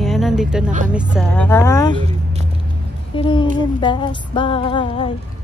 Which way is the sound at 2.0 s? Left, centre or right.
Right.